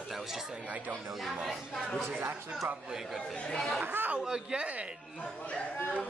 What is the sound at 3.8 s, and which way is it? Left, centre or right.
Speech, right.